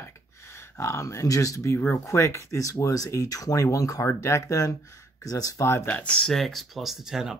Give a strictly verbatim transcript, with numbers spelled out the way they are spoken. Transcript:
Um, and just to be real quick, this was a twenty-one card deck then, because that's five, that's six, plus the ten up.